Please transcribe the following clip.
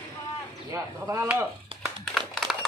Ya, tepuk tangan lo.